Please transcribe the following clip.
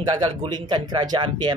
Gagal gulingkan kerajaan PM.